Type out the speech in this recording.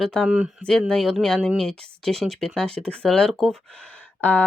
Tam z jednej odmiany mieć z 10-15 tych selerków, a